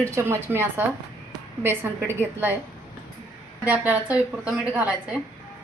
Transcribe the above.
1.5 चम्मच मी असा बेसन पीठ घेतला आहे. आपल्याला चवीपुरतं मीठ घालायचं आहे.